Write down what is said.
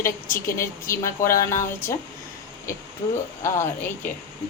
এটা চিকেনের কিমা করা আনা হয়েছে একটু। আর এই যে।